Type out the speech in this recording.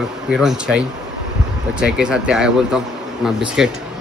P रहा हूँ चाय, तो चाय के साथ आया बोलता हूँ मैं बिस्किट।